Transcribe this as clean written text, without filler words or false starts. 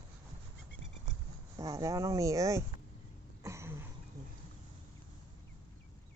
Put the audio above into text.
ตายแล้วน้องหนีเอ้ย